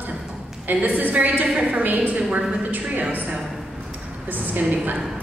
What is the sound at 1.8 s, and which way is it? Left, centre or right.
A woman's voice, right.